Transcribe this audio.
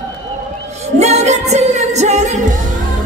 나 같은 남자를.